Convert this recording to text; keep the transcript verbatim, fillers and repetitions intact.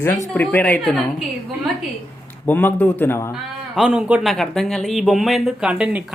Exams prepare అవుతున్నావు. బొమ్మకి. బొమ్మకు దూవుతున్నావా? అవును, ఇంకోటి నాకు అర్థం కాలే, ఈ బొమ్మ ఎందుకు అంటే నీ.